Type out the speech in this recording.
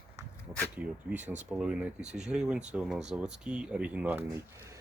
Отакий от 8,5 тисяч гривень. Це у нас заводський оригінальний.